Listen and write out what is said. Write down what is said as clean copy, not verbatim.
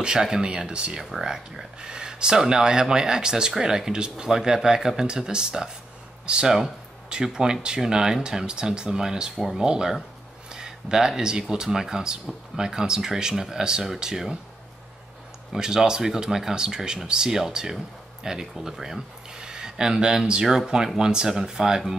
Check in the end to see if we're accurate. So now I have my x. That's great. I can just plug that back up into this stuff. So 2.29 times 10 to the minus 4 molar, that is equal to my concentration of SO2, which is also equal to my concentration of Cl2 at equilibrium. And then 0.175